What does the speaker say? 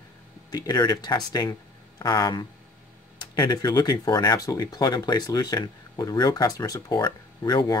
the iterative testing, and if you're looking for an absolutely plug-and-play solution with real customer support, real warranty,